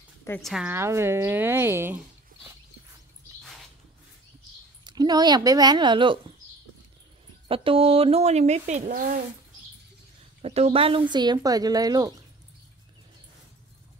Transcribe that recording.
แต่เช้าเลย พี่โนอยากไปแว้นเหรอลูก ประตูนู่นยังไม่ปิดเลย ประตูบ้านลุงสียังเปิดอยู่เลยลูก